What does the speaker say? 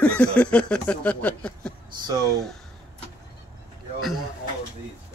At some point. So, Y'all want all of these.